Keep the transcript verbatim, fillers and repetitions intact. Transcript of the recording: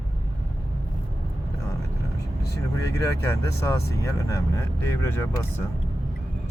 Devam edelim şimdi. Şimdi buraya girerken de sağ sinyal önemli. Debriyaja basın.